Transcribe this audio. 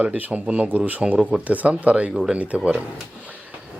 Quality সম্পূর্ণ গরু সংগ্রহ করতে চান তারা এই গরুটা নিতে পারেন।